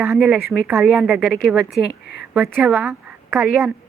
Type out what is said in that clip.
ధాన్యలక్ష్మి కళ్యాణ్ దగ్గరికి వచ్చి, వచ్చావా కళ్యాణ్?